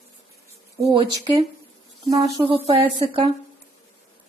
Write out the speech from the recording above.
Очки нашого песика.